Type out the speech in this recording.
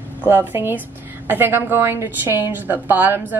Glove thingies. I think I'm going to change the bottoms of